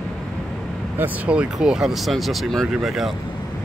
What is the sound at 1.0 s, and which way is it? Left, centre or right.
Speech, centre.